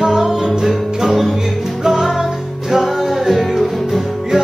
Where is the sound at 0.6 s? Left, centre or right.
Centre.